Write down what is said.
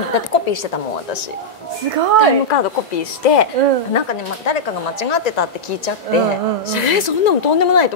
だってコピーしてたもん、私。すごい。タイムカードコピーして、なんかね、誰かが間違ってたって聞いちゃって、そんなのとんでもないと。